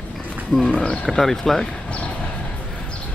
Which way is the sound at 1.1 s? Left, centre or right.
Centre.